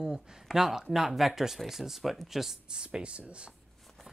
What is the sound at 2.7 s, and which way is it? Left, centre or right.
Speech, centre.